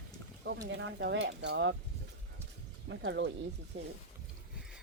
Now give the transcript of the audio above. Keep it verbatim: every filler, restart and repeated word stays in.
ก้มจะนอนกระแวบดอก มันขลุยซื่อๆ